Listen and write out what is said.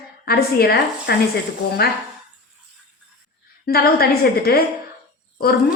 அரிசியில் தண்ணி சேர்த்துக்கோங்க. இந்த அளவு தண்ணி சேர்த்துட்டு ஒரு